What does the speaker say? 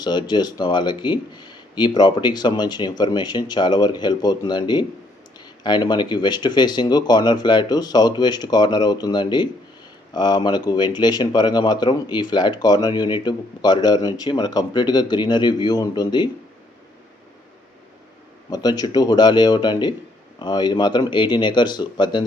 Search చేస్తున్న వాళ్ళకి ఈ ప్రాపర్టీకి సంబంధించిన ఇన్ఫర్మేషన్ చాలా వరకు హెల్ప్ అవుతుందండి. అండ్ మనకి west facing corner flat, south west corner అవుతుందండి. మనకు వెంటిలేషన్ పరంగా మాత్రం ఈ flat corner unit corridor నుంచి మనకు కంప్లీట్గా గ్రీనరీ వ్యూ ఉంటుంది. మొత్తం చుట్టూ హుడా లేఅవుట్ అండి. ఇది మాత్రం 18 ఎకర్స్, 18.